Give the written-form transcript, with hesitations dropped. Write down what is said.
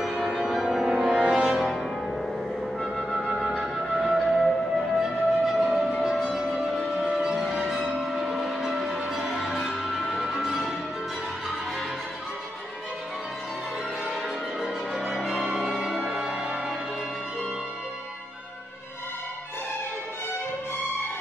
(no speech)